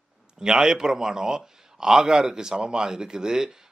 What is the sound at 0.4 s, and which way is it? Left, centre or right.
A man's voice, centre.